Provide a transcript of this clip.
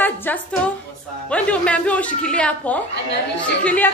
Justo, wewe ndio umeambiwa ushikilie hapo. Shikilia.